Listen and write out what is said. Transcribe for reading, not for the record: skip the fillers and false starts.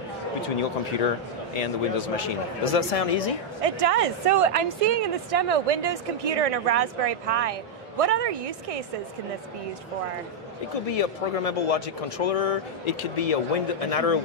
between your computer and the Windows machine. Does that sound easy? It does. So I'm seeing in this demo Windows computer and a Raspberry Pi. What other use cases can this be used for? It could be a programmable logic controller. It could be another